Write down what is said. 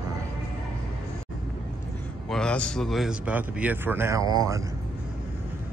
Well, that's is about to be it for now on.